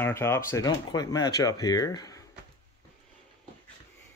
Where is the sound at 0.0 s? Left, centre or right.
Centre.